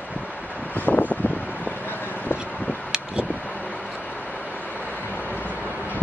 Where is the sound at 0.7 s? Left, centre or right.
Left.